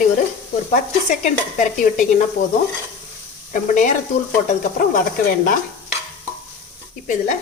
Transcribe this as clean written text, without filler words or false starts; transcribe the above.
ஒரு 10 செகண்ட் பிரட்டி விட்டிங்கன்னா போதும். ரொம்ப நேரம் தூள் போட்டதுக்கப்புறம் வதக்க வேண்டாம். இப்போ இதில்